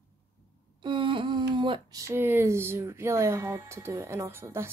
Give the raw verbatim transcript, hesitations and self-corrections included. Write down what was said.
Mm, which is really hard to do, and also this.